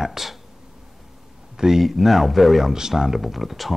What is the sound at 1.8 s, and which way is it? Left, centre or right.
Speech, centre.